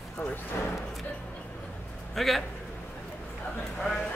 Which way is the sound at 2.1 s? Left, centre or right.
Centre.